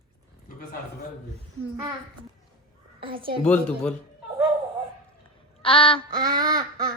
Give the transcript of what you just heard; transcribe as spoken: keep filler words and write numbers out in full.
बोल तू बोल. आ. आ.